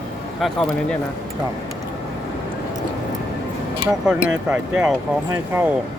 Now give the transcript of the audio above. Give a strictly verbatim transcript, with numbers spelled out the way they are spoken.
ถ้าเข้ามาในเนี้ยนะ ครับ ถ้าคนในสระแก้วเขาให้เข้า